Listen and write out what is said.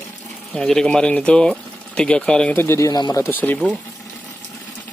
Ya, jadi kemarin itu 3 karung itu jadi 600.000.